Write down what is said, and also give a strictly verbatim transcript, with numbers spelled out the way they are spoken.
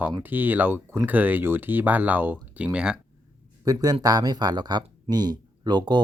ของที่เราคุ้นเคยอยู่ที่บ้านเราจริงไหมฮะ เพื่อนๆตาไม่ฝาดหรอกครับ นี่โลโก้